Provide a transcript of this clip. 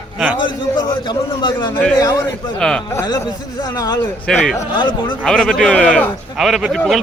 Super சம்பந்தம் பார்க்கலாம். நல்ல வியாபாரம் இப்ப. நல்ல பிசினஸான ஆளு. சரி. ஆளு கொண்டு அவரை பற்றி புகழ்.